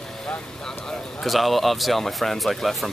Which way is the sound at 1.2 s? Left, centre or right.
Centre.